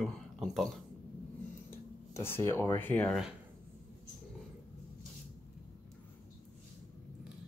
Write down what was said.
Anton. To see over here.